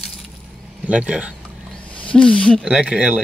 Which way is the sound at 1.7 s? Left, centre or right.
Left.